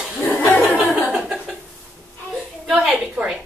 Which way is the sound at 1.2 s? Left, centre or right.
Centre.